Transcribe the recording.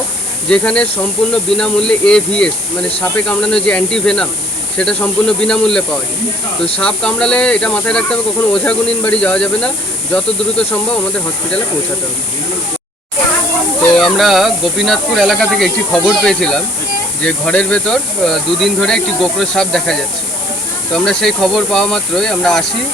যেখানে সম্পূর্ণ বিনামূল্যে AVS মানে সাপে কামড়ানো যে অ্যান্টিভেনাম, সেটা সম্পূর্ণ বিনামূল্যে পাওয়া যায়। তো সাপ কামড়ালে এটা মাথায় রাখতে হবে, কখনো ওঝাগুনিন বাড়ি যাওয়া যাবে না, যত দ্রুত সম্ভব আমাদের হসপিটালে পৌঁছাতে হবে। তো আমরা গোপীনাথপুর এলাকা থেকে একটি খবর পেয়েছিলাম যে ঘরের ভেতর দুদিন ধরে একটি গোখরো সাপ দেখা যাচ্ছে। তো আমরা সেই খবর পাওয়া মাত্রই আমরা আসি।